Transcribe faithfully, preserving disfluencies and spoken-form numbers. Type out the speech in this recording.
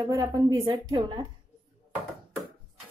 आपण भिजत ठेवणार.